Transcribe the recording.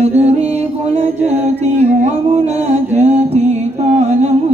طريق نجاتي ومناجاتي تعلم.